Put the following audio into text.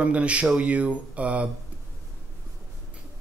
I'm going to show you.